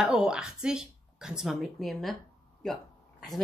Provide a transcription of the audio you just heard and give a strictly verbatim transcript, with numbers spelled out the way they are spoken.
Euro achtzig, kannst du mal mitnehmen, ne? Ja. Also